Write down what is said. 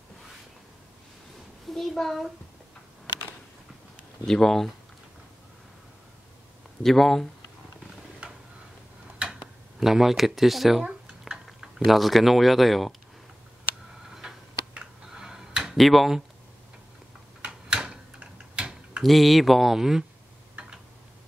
リボン。リボン。リボン。名前決定したよ。名付けの親だよ。リボン。リボン。